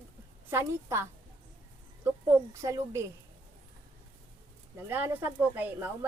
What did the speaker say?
Sanita, tukog sa lubi. Nanggana sad ko kay mao.